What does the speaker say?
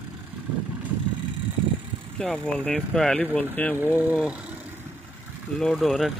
क्या बोलते हैं इसको, हेली बोलते हैं, वो लोड हो रहा है।